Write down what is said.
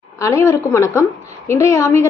அனைவருக்கும் வணக்கம். இன்றைய ஆன்மீக